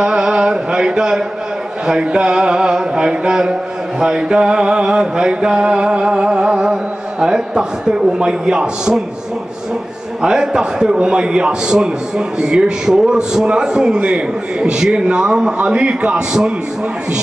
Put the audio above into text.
Haider Haider Haider Haider Haider. ऐ तख्त उमैया सुन, ऐ तख्त उमैया सुन, ये शोर सुना तूने, ये नाम अली का सुन।